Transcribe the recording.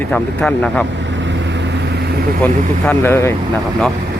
ติธรรมทุกท่านนะครับ ทุกๆคนทุกๆท่านเลยนะครับเนาะ